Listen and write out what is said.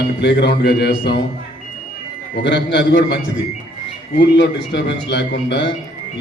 Play గ్రౌండ్గా చేస్తాం. ఒక రకంగా అది కూడా మంచిది, స్కూల్లో డిస్టర్బెన్స్ లేకుండా.